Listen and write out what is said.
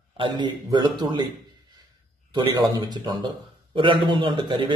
അല്ലി വെളുത്തുള്ളി തൊലി കളഞ്ഞു വെച്ചിട്ടുണ്ട്. ഒരു 2-3 രണ്ട്.